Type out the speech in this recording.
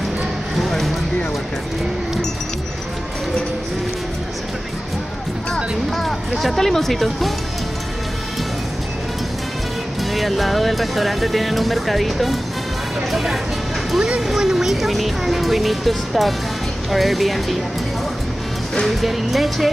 Le echaste limoncito. Y al lado del restaurante tienen un mercadito. We need to stock our Airbnb. So we're getting leche.